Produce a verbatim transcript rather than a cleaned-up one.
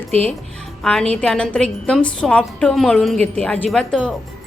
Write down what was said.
ते आणि त्यानंतर एकदम सॉफ्ट मळून घेते. अजिबात.